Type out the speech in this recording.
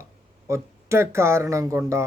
ഒറ്റ കാരണം കൊണ്ടാണ്.